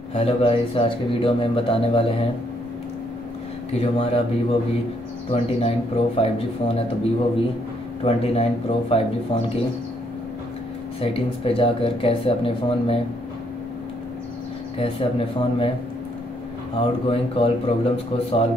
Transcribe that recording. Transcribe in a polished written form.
Hello guys, आज के video में हम बताने वाले हैं कि जो हमारा Vivo V29 Pro 5G phone है, तो Vivo V29 Pro 5G phone की सेटिंग्स पे जाकर कैसे अपने फ़ोन में outgoing call problems को सॉल्व।